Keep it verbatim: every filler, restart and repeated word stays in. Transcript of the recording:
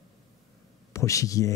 보시기에.